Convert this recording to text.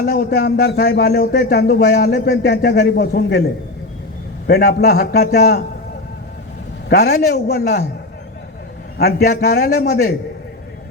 आले होते, आमदार साहेब आले होते, चांदूभाई आले, पण त्यांच्या घरी बसून गेले. पण आपला हक्काचा कार्यालय उघडलं आहे आणि त्या कार्यालयामध्ये.